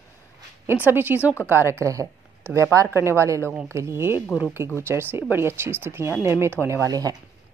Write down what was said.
इन सभी चीज़ों का कारक ग्रह है। तो व्यापार करने वाले लोगों के लिए गुरु के गोचर से बड़ी अच्छी स्थितियां निर्मित होने वाले हैं।